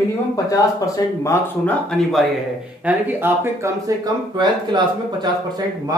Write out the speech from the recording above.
Minimum 50% marks होना अनिवार्य है, यानी कि आपके कम से कम 12th class में 50% मार्क्स।